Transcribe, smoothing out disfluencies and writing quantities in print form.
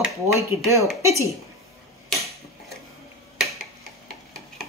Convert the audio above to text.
പോയി കിട്ടുകയോ ഒക്കെ ചെയ്യും.